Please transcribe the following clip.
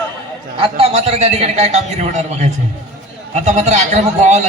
आता मात्र त्या ठिकाणी काय कामगिरी होणार बघायचं. आता मात्र आक्रमक व्हावं.